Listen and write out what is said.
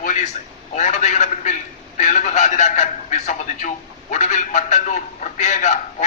Police കോടതിയുടെ മുൻപിൽ തെളിവ് ഹാജരാക്കാൻ വിസമ്മതിച്ചു. ഒടുവിൽ മട്ടന്നൂർ പ്രത്യേക